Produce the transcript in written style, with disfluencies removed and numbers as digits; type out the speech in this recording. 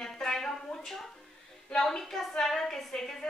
Atraiga mucho. La única saga que sé que es de